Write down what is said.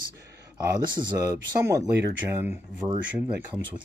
This is a somewhat later gen version that comes with